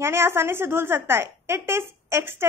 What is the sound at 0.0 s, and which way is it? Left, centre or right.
A woman's voice, right.